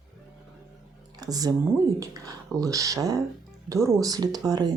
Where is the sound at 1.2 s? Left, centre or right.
Centre.